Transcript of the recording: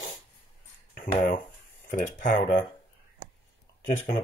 Now, for this powder, just going to